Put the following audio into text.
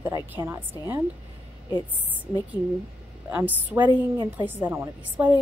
that I cannot stand. I'm sweating in places I don't want to be sweating.